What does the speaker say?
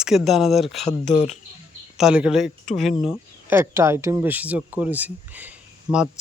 আজকের দানাদার খাদ্যর তালিকাটা একটু ভিন্ন, একটা আইটেম বেশি যোগ করেছি। মাত্র।